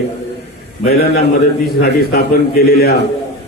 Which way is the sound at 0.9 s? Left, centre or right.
Left.